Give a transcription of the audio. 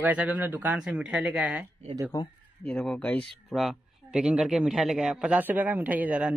Guys अभी हम लोग दुकान से मिठाई लेके आए हैं। ये देखो गाइस पूरा पैकिंग करके मिठाई लेके आया। 50 रुपये का मिठाई है, ज़्यादा।